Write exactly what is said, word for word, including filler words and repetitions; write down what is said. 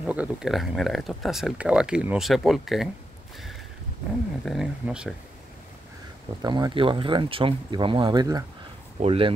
Lo que tú quieras. Y mira, esto está cercado aquí, no sé por qué. No sé. Pero estamos aquí bajo el ranchón y vamos a verla por dentro.